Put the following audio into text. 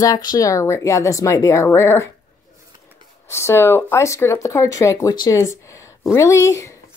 Actually our rare. Yeah, this might be our rare. So I screwed up the card trick, which is really